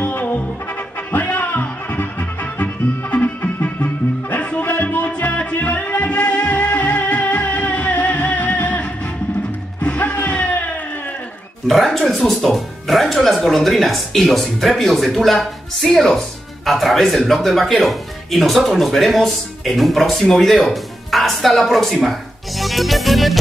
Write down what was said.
Verso del muchacho alegre. Rancho El Susto, Rancho Las Golondrinas y Los Intrépidos de Tula, síguelos a través del blog del vaquero. Y nosotros nos veremos en un próximo video. ¡Hasta la próxima!